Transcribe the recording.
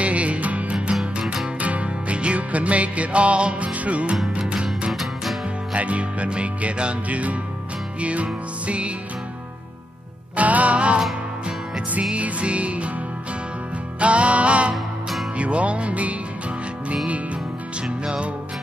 You can make it all true, and you can make it undo. You see, ah, it's easy. Ah, you only need to know.